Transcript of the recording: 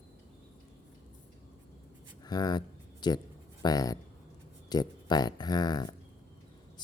578785